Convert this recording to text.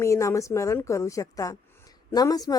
नामस्मरण करू शकता. नामस्मरण.